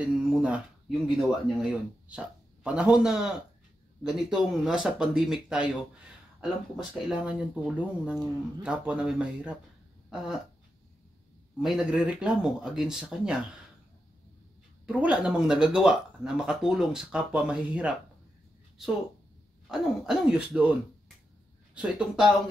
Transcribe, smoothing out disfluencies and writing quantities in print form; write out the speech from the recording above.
Muna yung ginawa niya ngayon. Sa panahon na ganitong nasa pandemic tayo, alam ko mas kailangan yung tulong ng kapwa na may mahirap. May nagrereklamo against sa kanya. Pero wala namang nagagawa na makatulong sa kapwa mahihirap. So, anong use doon? So, itong taong